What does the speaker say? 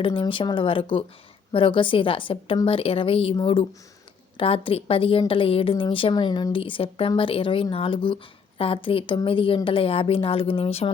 నిమిషముల వరకు. మృగశిర సెప్టెంబర్ 23 రాత్రి 10:07 నుండి సెప్టెంబర్ 24 రాత్రి 9:54.